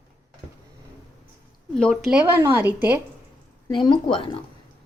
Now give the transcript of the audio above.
લોટ લેવાનો આ રીતે ને મૂકવાનો.